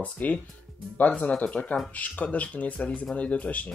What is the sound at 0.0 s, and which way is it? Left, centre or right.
Speech, left.